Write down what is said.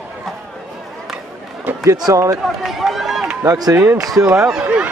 Gets on it. Knocks it in, still out.